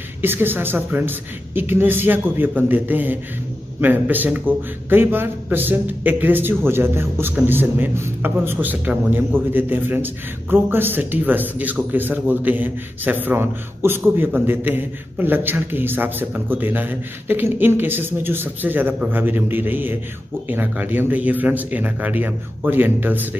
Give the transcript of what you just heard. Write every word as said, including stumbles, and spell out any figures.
इसके साथ साथ फ्रेंड्स इग्नेशिया को भी अपन देते हैं पेशेंट को। कई बार पेशेंट एग्रेसिव हो जाता है, उस कंडीशन में अपन उसको स्ट्रामोनियम को भी देते हैं friends. Crocus sativus जिसको केसर बोलते हैं, सेफ्रॉन, उसको भी अपन देते हैं, पर लक्षण के हिसाब से अपन को देना है। लेकिन इन केसेस में जो सबसे ज़्यादा प्रभावी रेमेडी रही है वो एनाकार्डियम रही है friends, Anacardium orientals रही।